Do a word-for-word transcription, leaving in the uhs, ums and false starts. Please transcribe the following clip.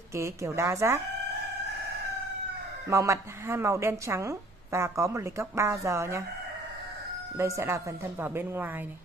Kế kiểu đa giác. Màu mặt hai màu đen trắng và có một lịch góc ba giờ nha. Đây sẽ là phần thân vỏ bên ngoài này.